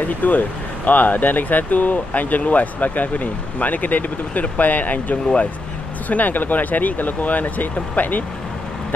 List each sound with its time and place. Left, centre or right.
0.0 s speech: left
5.1 s speech: left
6.0 s speech: left